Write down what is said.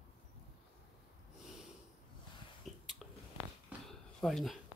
Fajne.